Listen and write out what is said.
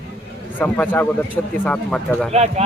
संपाच्या अगोदर 36 आत्महत्या झाल्या.